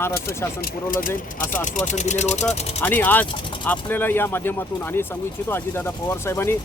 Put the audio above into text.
महाराष्ट्र शासन पुरवलं जाईल असं आश्वासन दिलेलं होतं. आणि आज आपल्याला या माध्यमातून आणि सांगू इच्छितो, अजितदादा पवार साहेबांनी.